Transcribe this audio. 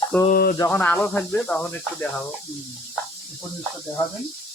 তো যখন আলো থাকবে তখন একটু দেখাবো। উপর নিচটা দেখাবেন।